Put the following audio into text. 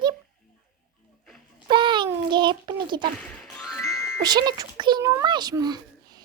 Ben bunu gideyim. Bu sana çok kıyın olmaz mı?